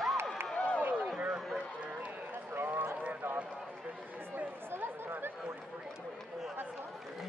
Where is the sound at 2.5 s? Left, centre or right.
Right.